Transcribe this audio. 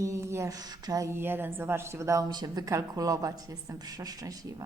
I jeszcze jeden, zobaczcie, udało mi się wykalkulować, jestem przeszczęśliwa.